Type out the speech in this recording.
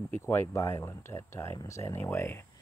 Be quite violent at times anyway.